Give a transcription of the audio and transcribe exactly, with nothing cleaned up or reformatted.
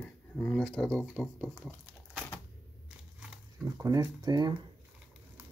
¿Dónde está Dove, Dove, Dove, Dove? Con este.